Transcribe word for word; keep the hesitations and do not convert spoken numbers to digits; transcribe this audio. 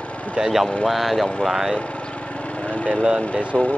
Chạy vòng qua vòng lại, chạy lên chạy xuống.